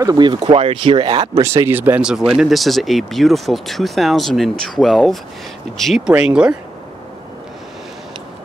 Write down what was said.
That we've acquired here at Mercedes-Benz of Lynden. This is a beautiful 2012 Jeep Wrangler.